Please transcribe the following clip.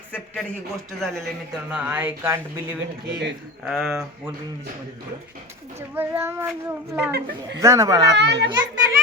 Accepted ही गोष्ट झालेली आहे मित्रांनो. I can't believe it की बोल इंग्लिशमध्ये थोडं. जा ना बाळा आतमध्ये जा.